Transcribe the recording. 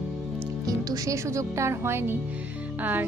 কিন্তু সে সুযোগটা আর হয়নি। আর